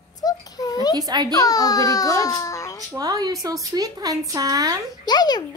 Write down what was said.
It's okay. Kiss Ardin. Oh, very good. Wow, you're so sweet, handsome. Yeah, you're